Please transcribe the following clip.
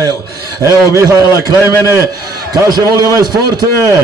Evo Mihajla kraj mene, kaže voli ove sporte.